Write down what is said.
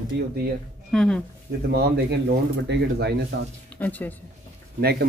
होती है। ये तमाम देखें लोन दुपट्टे के डिज़ाइन है साथ। अच्छा। नेक।